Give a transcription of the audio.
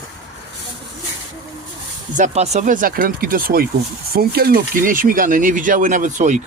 Zapasowe zakrętki do słoików. Funkielnówki nieśmigane, nie widziały nawet słoika.